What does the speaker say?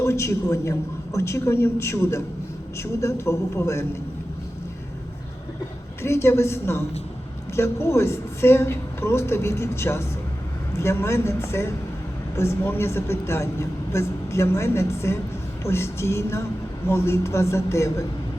Очікуванням, очікуванням чуда, чуда твого повернення. Третя весна. Для когось це просто відлік часу. Для мене це безмовне запитання. Для мене це постійна молитва за тебе.